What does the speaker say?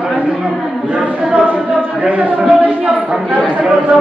Dobrze, dobrze, dobrze, do wniosku.